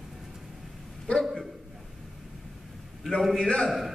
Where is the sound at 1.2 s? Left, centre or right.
Centre.